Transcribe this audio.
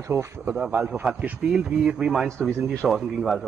Waldhof oder Waldhof hat gespielt. Wie meinst du, wie sind die Chancen gegen Waldhof?